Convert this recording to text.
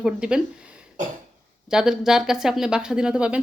Vote দিবেন, যার কাছে আপনি বাক স্বাধীনতা পাবেন।